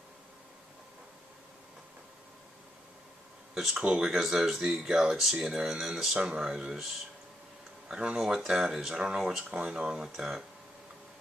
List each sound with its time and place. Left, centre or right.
3.5 s speech: centre
7.9 s speech: centre
8.4 s speech: centre